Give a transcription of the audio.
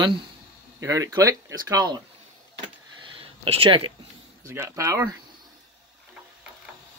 You heard it click, it's calling. Let's check it. Has it got power?